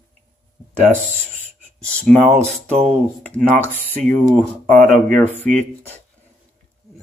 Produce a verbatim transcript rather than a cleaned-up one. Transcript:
The smell still knocks you out of your feet.